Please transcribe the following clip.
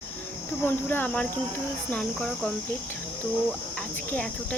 তো বন্ধুরা, আমার কিন্তু স্নান করা কমপ্লিট। তো আজকে এতটাই।